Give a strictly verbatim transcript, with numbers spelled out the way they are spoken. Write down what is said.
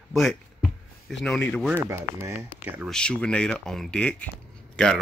But there's no need to worry about it, man. Got the Reshoevn8r on deck. Got it.